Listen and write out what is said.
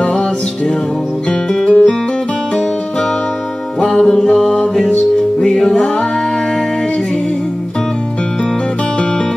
Still, while the love is realizing.